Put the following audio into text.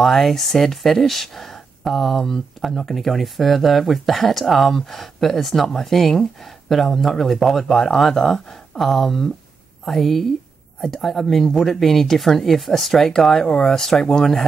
said fetish. I'm not going to go any further with that, but it's not my thing, but I'm not really bothered by it either. I mean, would it be any different if a straight guy or a straight woman